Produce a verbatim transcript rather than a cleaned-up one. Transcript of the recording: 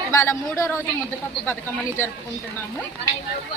ఇవాళ మూడో రోజు ముద్దపప్పు బతుకమ్మని జరుపుకుంటున్నాము.